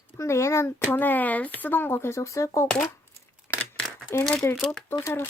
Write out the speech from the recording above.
근데 얘는 전에 쓰던 거 계속 쓸 거고 얘네들도 또 새로.